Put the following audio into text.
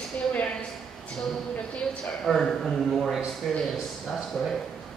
Experience to the future. Earn more experience. That's correct.